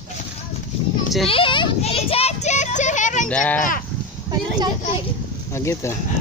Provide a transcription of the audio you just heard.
Ih, cie, cie, cie, heran. Udah. Paling cantik. Begitu.